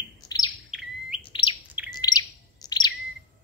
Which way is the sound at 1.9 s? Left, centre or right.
Centre.